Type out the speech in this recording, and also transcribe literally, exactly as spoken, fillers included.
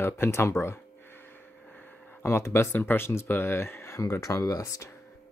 Uh, Pentumbra. I'm not the best at impressions, but I, I'm gonna try my best.